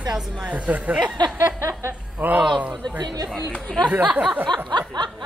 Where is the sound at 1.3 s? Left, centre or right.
Right.